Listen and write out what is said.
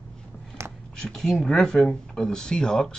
Shaquem Griffin of the Seahawks.